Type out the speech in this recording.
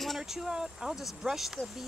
One or two out, I'll just brush the bees.